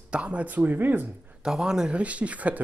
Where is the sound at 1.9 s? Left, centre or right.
Right.